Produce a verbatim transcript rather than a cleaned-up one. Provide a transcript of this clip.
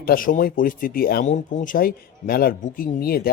একটা সময় পরিস্থিতি এমন পৌঁছায়, মেলার বুকিং নিয়ে।